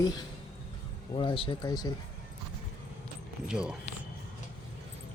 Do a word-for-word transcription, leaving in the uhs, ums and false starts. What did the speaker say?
ઓળા શેકાય છે જો.